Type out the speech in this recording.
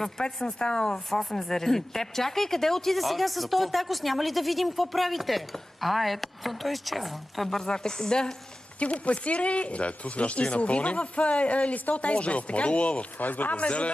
В 5 съм станала в 8 заради теб. Чакай, къде отиде сега с този такос? Няма ли да видим какво правите? А, ето, той изчезва. Той е бързак. Да. Ти го пасирай. Да, ето сега ще ги и се напълним. В листо от айсберг. Може в марула, в айсберг, в зеле.